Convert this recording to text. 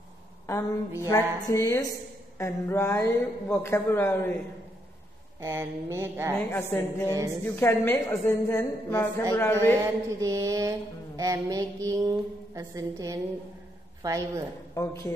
I'm practice and write vocabulary. And make a Make a sentence. You can make a sentence. Yes, I vocabulary. Can. Today I'm making a sentence, five word. Okay.